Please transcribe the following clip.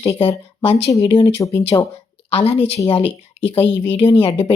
శ్రీకర్, మంచి వీడియోని చూపించావు, అలానే చేయాలి. ఇక ఈ వీడియోని అడ్డు.